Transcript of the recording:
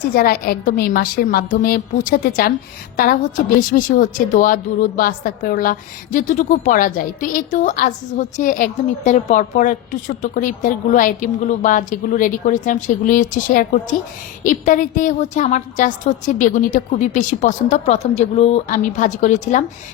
যারা একদম এই মাসের মাধ্যমে পৌঁছাতে চান তারা হচ্ছে বেশি বেশি হচ্ছে দোয়া, দুরুদ বা আস্তাগফিরুল্লাহ যতটুকু পড়া যায়। তো এই তো আজ হচ্ছে একদম ইফতারের পর পর একটু ছোট্ট করে ইফতারগুলো আইটেমগুলো বা যেগুলো রেডি করেছিলাম সেগুলোই হচ্ছে শেয়ার করছি। ইফতারিতে হচ্ছে আমার জাস্ট হচ্ছে বেগুনিটা খুবই বেশি পছন্দ। প্রথম যেগুলো আমি ভাজি করেছিলাম।